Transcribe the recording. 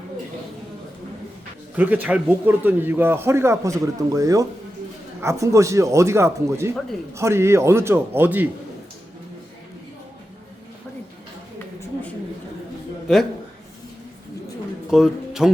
그렇게 잘 못 걸었던 이유가 허리가 아파서 그랬던 거예요? 아픈 것이 어디가 아픈 거지? 허리. 허리 어느 쪽 어디? 허리 중심이죠. 예? 그 정.